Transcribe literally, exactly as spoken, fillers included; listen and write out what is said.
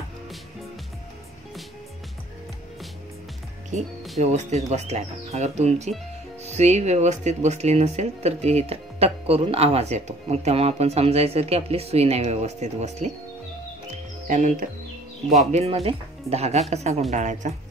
की व्यवस्थित बसलाय का. अगर तुमची सुई व्यवस्थित बसली नसेल तर ते इथं टक करून आवाज येतो, मग तेव्हा आपण समजायचं की आपली सुई नाही व्यवस्थित बसली. त्यानंतर बॉबिनमध्ये धागा कसा गुंडाळायचा.